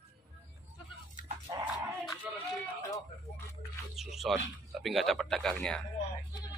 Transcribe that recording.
Suson, tapi nggak ada pedagangnya.